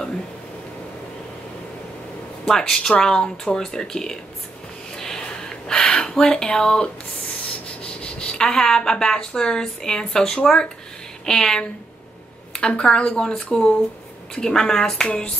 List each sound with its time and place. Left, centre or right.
2.4 s speech: centre
4.9 s a sound: centre
7.6 s speech: left